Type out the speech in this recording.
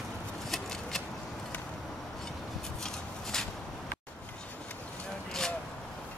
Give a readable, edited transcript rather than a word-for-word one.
You know the.